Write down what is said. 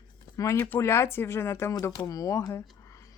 Маніпуляції вже на тему допомоги.